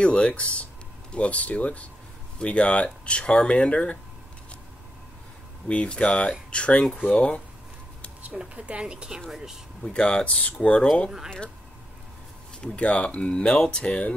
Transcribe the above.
Steelix. Love Steelix. We got Charmander. We've got Tranquill. Just gonna put that in the camera. Just we got Squirtle. Admire. We got Meltan.